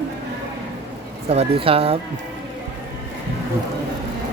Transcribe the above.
สวัสดีครับ